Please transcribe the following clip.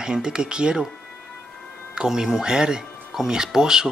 Gente que quiero, con mi mujer, con mi esposo.